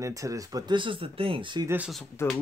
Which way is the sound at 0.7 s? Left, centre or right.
Right.